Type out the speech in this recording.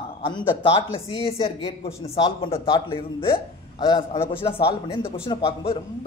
அந்த தாட்டில் CSIR gate question solve பண்ணுற தாட்டில் இருந்து அந்த கொஸ்டின்லாம் சால்வ் பண்ணி இந்த கொஸ்டினை பார்க்கும்போது ரொம்ப.